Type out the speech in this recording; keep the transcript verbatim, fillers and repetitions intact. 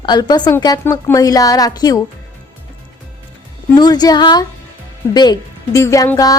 अल्पसंख्याक महिला राखीव नूरजहा बेग, दिव्यांगा.